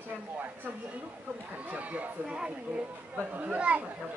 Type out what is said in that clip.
Trang trong những lúc không cản trở việc sử dụng dịch vụ và thực hiện các hoạt động.